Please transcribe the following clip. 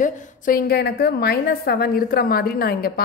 So இங்கே எனக்கு -7 இருக்கிற மாதிரி நான் இங்கே.